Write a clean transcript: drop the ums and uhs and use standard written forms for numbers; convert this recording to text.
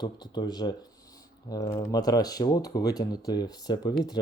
Тобто той же матрас чи лодку витягнути все повітря.